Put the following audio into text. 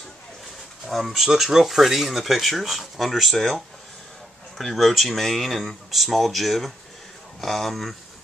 She looks real pretty in the pictures, under sail. Pretty roachy mane and small jib.